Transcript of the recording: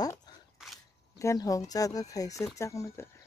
你看红枣都开始长那个。